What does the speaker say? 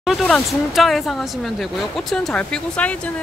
똘똘한 중짜 예상하시면 되고요. 꽃은 잘 피고 사이즈는